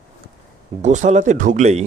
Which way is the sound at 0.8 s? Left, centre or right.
Right.